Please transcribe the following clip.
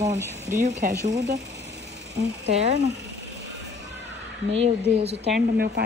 De frio que ajuda. Um terno. Meu Deus, o terno do meu pai.